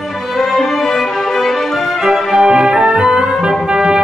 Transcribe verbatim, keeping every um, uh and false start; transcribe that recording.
(no speech)